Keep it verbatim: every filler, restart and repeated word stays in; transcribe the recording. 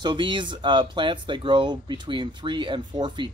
So these uh, plants, they grow between three and four feet.